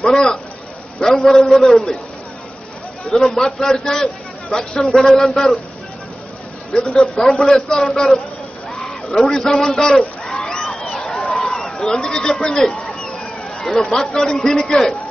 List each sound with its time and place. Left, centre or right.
0.0 s a man's voice: centre
3.1 s a man's voice: centre
6.8 s a man's voice: centre
7.8 s a man's voice: centre
10.5 s a sound: centre
13.6 s a sound: centre
14.1 s a man's voice: centre